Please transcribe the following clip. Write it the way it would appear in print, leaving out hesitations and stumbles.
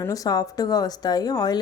సాఫ్ట్గా వస్తాయి. ఆయిల్.